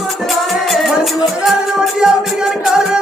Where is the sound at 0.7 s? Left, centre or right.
Centre.